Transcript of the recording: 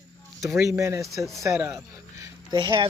3 minutes to set up. They have